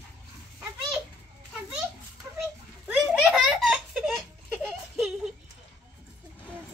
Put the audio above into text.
Happy, happy, happy.